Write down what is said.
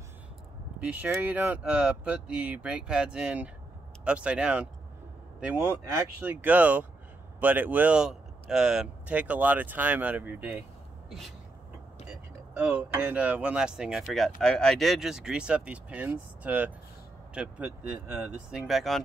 Be sure you don't put the brake pads in upside down. They won't actually go, but it will take a lot of time out of your day. Oh, and one last thing I forgot. I did just grease up these pins to put this thing back on.